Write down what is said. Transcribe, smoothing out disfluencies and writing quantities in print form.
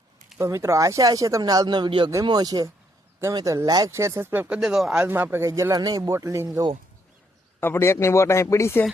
તો મિત્રો, આશા હશે તમને આજનો વિડીયો ગમ્યો હશે. ગમે તો like, share, subscribe કરી દેજો. આજમાં આપણે કઈ ગયેલા નહીં બોટ લઈને. જુઓ, આપણી એકની બોટ અહીં પડી છે.